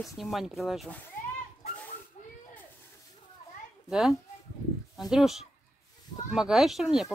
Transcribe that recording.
С ума не приложу. Да? Андрюш, ты помогаешь, что ли, мне?